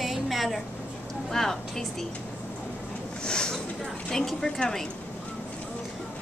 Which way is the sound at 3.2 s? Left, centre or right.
Centre.